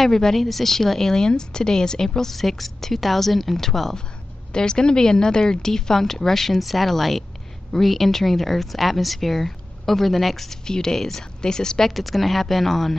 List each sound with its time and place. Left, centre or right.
0.0 s a woman's voice: centre
4.5 s a woman's voice: left
6.6 s speech: centre
10.6 s a woman's voice: left
11.9 s speech: centre